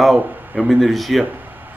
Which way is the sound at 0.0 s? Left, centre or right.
Centre.